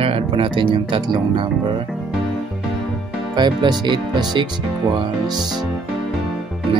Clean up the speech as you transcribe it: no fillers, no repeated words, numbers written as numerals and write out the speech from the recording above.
Add po natin yung tatlong number. 5 plus 8 plus 6 equals